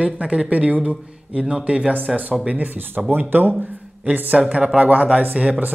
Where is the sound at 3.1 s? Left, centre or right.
Right.